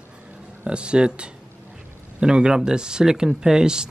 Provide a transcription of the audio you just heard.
That's it. Then we grab the silicone paste.